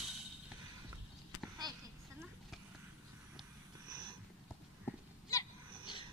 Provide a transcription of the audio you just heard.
هيك هيك، استنى. لا.